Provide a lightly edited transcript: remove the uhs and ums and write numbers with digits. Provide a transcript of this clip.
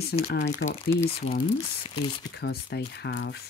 Reason I got these ones is because they have